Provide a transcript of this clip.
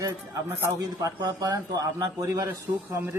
আপনার কাউকে যদি পাঠ করাতে পারেন তো আপনার পরিবারের সুখ সমৃদ্ধি।